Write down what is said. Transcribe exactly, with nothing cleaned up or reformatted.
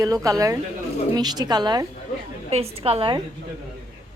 Yellow colour, মিষ্টি colour, paste colour.